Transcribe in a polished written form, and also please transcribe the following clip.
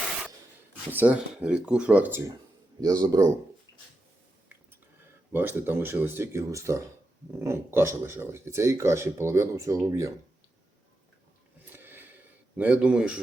Оце рідку фракцію я забрав. Бачите, там лишилась тільки густа. Ну, каша лишилась. І цієї каші половину всього об'єму. Ну, я думаю, що